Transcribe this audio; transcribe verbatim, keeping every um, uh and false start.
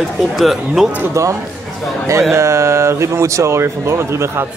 Op de Notre Dame. En uh, Ruben moet zo alweer vandoor, want Ruben gaat.